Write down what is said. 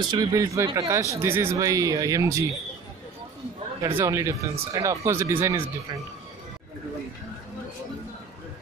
Used to be built by Prakash, this is by MG. That's the only difference, and of course the design is different.